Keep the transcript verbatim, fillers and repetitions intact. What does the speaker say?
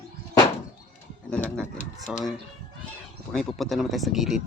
Ano lang natin. So, ngayon pupunta naman tayo sa gilid.